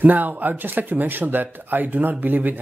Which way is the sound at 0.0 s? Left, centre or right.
Right.